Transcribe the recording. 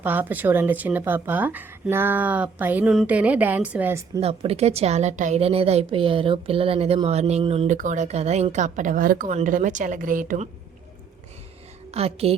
పాప చూడండి, చిన్న పాప నా పైన ఉంటేనే డ్యాన్స్ వేస్తుంది. అప్పటికే చాలా టైర్డ్ అనేది అయిపోయారు పిల్లలు అనేది మార్నింగ్ నుండి కూడా కదా. ఇంకా అప్పటి వరకు ఉండడమే చాలా గ్రేటు. ఆ కేక్.